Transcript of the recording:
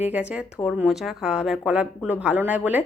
গেছে, থোর মোচা খাওয়া হবে। আর কলাগুলো ভালো নয় বলে।